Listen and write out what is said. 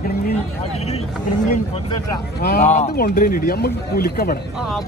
അത് കൊണ്ടുവരുന്നിടി നമുക്ക് കുലുക്കപ്പെടാം.